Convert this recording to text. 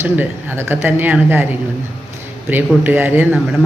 ഉണ്ട്. അതൊക്കെ തന്നെയാണ് കാര്യങ്ങൾ. പ്രിയ കൂട്ടുകാരെ, നമ്മുടെ.